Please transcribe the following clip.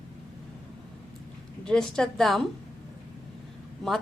ড্রেসটার দাম।